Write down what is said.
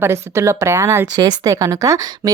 పరిస్థితుల్లో ప్రయాణాలు చేస్తే కనుక.